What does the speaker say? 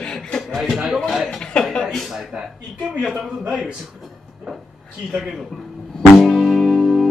変えたい、変えたい、変えたい。一回もやったことないよ、聞いたけど。